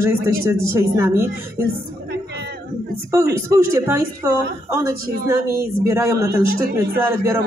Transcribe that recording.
Że jesteście dzisiaj z nami, więc spójrzcie Państwo, one dzisiaj z nami zbierają na ten szczytny cel, biorą.